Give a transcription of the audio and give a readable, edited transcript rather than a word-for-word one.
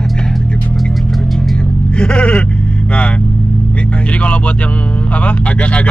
Gitu tadi gue ini ya. Nah, ini jadi kalau buat yang apa? Agak-agak.